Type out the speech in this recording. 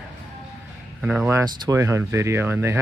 In our last toy hunt video, and they